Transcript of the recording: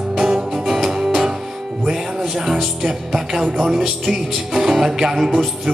Well, as I stepped back out on the street, a gang bust through.